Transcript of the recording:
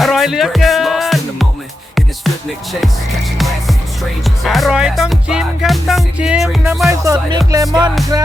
อร่อยเหลือเกิน Lost in the moment, in this rhythmic chase, catching glances from strangers. อร่อยต้องชิมครับต้องชิมน้ำอ้อยสดมิกเลมอนครั